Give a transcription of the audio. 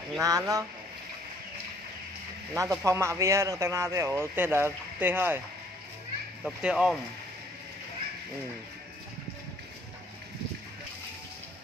ណានណាទៅផងម៉ាក់វានឹងទៅណាទេអូផ្ទះដល់ផ្ទះហើយទៅផ្ទះអ៊ំ។